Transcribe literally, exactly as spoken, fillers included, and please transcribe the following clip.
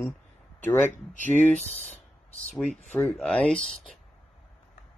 Direct Juice, Sweet Fruit Iced.